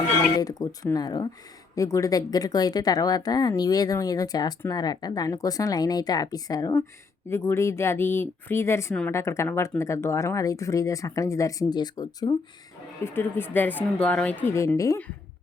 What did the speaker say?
కొంతమంది అయితే కూర్చున్నారు. ఇది గుడి దగ్గరకు అయితే తర్వాత నివేదన ఏదో చేస్తున్నారట, దానికోసం లైన్ అయితే ఆపేశారు. ఇది గుడి, ఇది అది ఫ్రీ దర్శనం అనమాట. అక్కడ కనబడుతుంది కదా ద్వారం, అదైతే ఫ్రీ దర్శనం, అక్కడి నుంచి దర్శనం చేసుకోవచ్చు. 50 రూపీస్ దర్శనం ద్వారం అయితే ఇదండి.